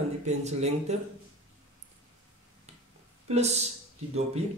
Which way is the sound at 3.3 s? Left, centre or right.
Right.